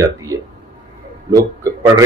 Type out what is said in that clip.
जाती है। लोग पढ़ रहे।